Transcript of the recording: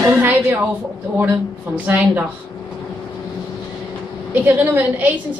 Kon hij weer over op de orde van zijn dag. Ik herinner me een etentje.